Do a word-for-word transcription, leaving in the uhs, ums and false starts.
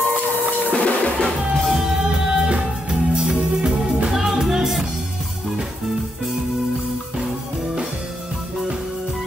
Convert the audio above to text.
(no speech)